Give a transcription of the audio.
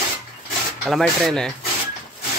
कल हमारी ट्रेन है।